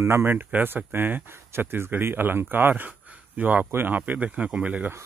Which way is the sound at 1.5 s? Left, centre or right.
Right.